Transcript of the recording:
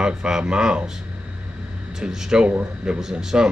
5 miles to the store that was in Summit.